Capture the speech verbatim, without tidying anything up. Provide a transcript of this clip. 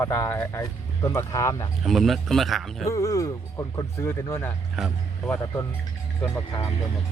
ตาไอ้ต้นมะขามน่ะ เหมือนต้นมะขามใช่ไหม เออคนคนซื้อแต่นู่นน่ะ ครับ เพราะว่าแต่ต้นต้นมะขามต้นมะ